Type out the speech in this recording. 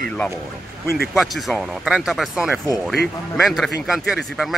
Il lavoro. Quindi qua ci sono 30 persone fuori, mentre Fincantieri si permette.